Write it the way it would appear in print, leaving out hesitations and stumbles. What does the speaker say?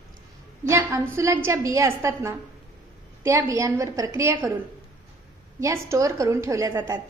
या आमसुलात ज्या बिया असतात ना, त्या बियांवर प्रक्रिया करून या स्टोअर करून ठेवल्या जातात.